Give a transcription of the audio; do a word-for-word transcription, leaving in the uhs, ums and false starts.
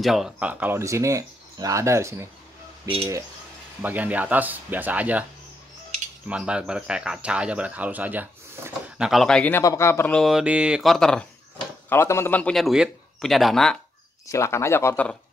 Kalau di sini nggak ada, di sini di bagian di atas biasa aja, cuman baret-baret kayak kaca aja, baret halus aja. Nah, kalau kayak gini apakah perlu di quarter? Kalau teman-teman punya duit, punya dana, silakan aja quarter.